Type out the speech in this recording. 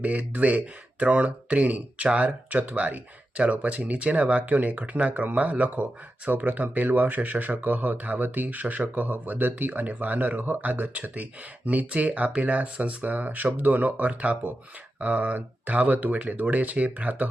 બે, દ્વે, ત્રણ, ત્રીણી, ચાર, ચત્વારી. ચાલો, પછી નીચેના વાક્યોને ઘટનાક્રમમાં લખો. સૌપ્રથમ પહેલું આવશે શશકઃ ધાવતી, શશકઃ વદતી અને વાનરઃ આગચ્છતિ. નીચે આપેલા શબ્દોનો અર્થ આપો. ધાવતું એટલે દોડે છે, ભ્રાતઃ.